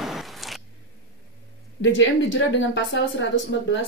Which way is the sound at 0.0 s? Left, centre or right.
Centre.